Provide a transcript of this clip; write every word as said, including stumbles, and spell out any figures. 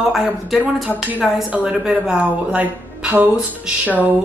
I did want to talk to you guys a little bit about like post-show.